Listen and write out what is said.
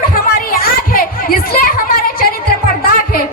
हमारी आग है, इसलिए हमारे चरित्र पर दाग है।